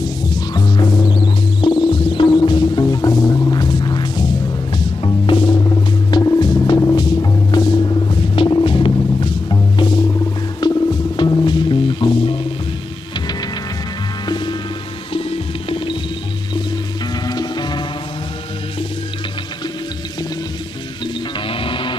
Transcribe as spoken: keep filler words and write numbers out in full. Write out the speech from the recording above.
(no speech)